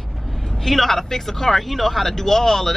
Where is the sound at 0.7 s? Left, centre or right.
Centre.